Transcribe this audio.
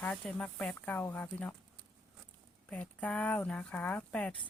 คะใจมัก89ค่ะพี่น้อง89นะคะ